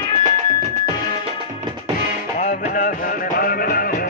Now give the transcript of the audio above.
बावला हूँ मैं, बावला हूँ।